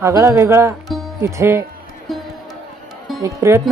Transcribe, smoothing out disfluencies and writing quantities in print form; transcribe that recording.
आगळा वेगळा इथे एक प्रयत्न.